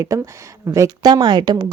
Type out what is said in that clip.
വ്യക്തമായിട്ടും.